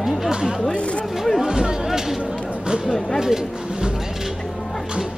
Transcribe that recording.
Un poquito, ¿eh? Eso es, calle.